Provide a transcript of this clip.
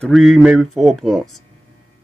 3, maybe 4 points.